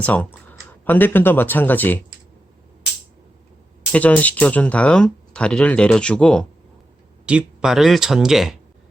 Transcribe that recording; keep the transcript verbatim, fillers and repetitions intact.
완성. 반대편도 마찬가지. 회전시켜준 다음 다리를 내려주고 뒷발을 전개.